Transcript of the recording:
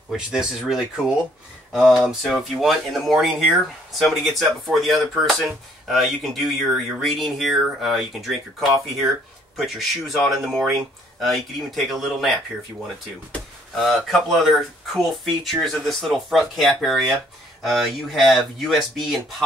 Which this is really cool. So if you want in the morning here, somebody gets up before the other person, you can do your reading here, you can drink your coffee here, put your shoes on in the morning. You could even take a little nap here if you wanted to. A couple other cool features of this little front cap area. You have USB and power.